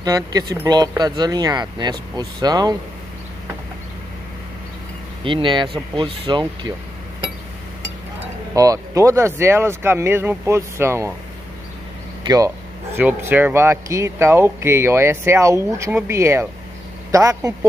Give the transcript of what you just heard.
Tanto que esse bloco tá desalinhado nessa posição e nessa posição aqui, ó. Ó, todas elas com a mesma posição, ó. Aqui, ó. Se observar aqui, tá ok, ó. Essa é a última biela. Tá com um